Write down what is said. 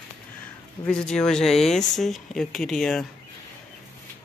O vídeo de hoje é esse. Eu queria